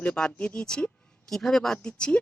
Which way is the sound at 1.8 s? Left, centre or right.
Centre.